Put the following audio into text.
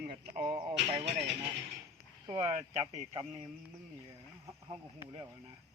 ก็เอาไปบ่ได้นะ คือว่าจับอีกกำนี่มึงนี่เฮาก็ฮู้แล้วนะ